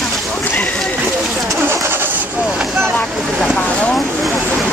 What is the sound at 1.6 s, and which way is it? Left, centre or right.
Vehicle, right.